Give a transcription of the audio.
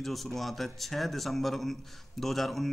जो शुरुआत है 6 दिसंबर 2019।